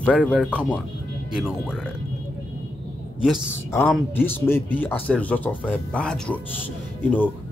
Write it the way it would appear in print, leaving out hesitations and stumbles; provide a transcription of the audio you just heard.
Very, very common in Owerri. Yes, this may be as a result of bad roads.